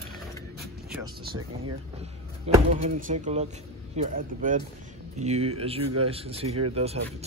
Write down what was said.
Just a second here. I'm gonna go ahead and take a look here at the bed. As you guys can see here, it does have